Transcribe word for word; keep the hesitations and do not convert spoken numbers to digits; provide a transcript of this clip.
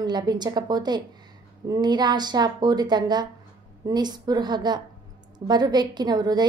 లభించకపోతే నిరాశాపూరితంగా, నిస్పృహగా, బరువెక్కిన హృదయం.